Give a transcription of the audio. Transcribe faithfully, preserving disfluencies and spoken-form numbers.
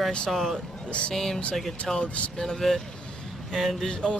I saw the seams, I could tell the spin of it, and it almost.